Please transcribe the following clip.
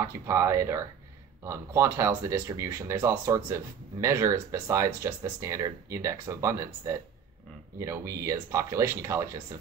Occupied or quantiles the distribution. There's all sorts of measures besides just the standard index of abundance that, you know, we as population ecologists